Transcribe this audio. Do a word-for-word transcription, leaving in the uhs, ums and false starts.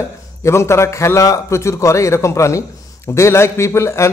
এবং তারা খেলা প্রচুর করে এরকম প্রাণী। They like people and.